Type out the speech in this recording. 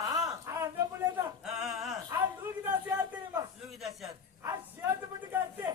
அந்த புள்ள தான். லூகிதாஸ் யார் தெரியுமா? லூகிதாஸ் யார்? சேத்துப்பட்டு காட்சி.